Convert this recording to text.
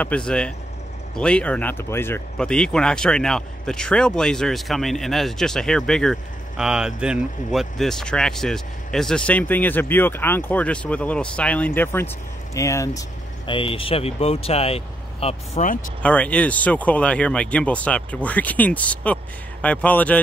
Up is a Blazer, or not the Blazer, but the Equinox right now. The Trailblazer is coming, and that is just a hair bigger than what this Trax is. It's the same thing as a Buick Encore, just with a little styling difference, and a Chevy bowtie up front. All right, it is so cold out here, my gimbal stopped working, so I apologize.